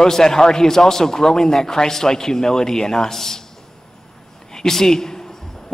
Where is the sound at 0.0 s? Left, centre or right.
Centre.